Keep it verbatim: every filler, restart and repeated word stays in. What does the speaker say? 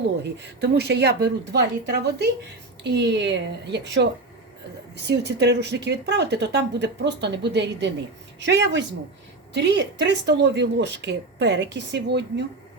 Вологи, тому що я беру два літра води, і якщо всі ці три рушники відправити, то там буде просто не буде рідини. Що я візьму? три, три столові ложки перекисі водню.